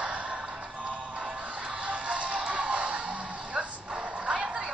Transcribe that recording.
よし、操るよ。